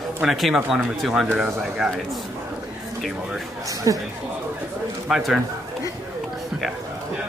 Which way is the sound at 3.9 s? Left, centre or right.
Right.